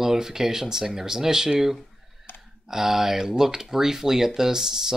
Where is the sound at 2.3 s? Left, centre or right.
Left.